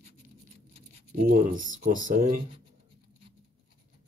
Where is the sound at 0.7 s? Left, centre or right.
Right.